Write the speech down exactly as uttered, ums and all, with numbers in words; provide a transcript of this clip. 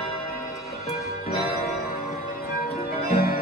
(no speech)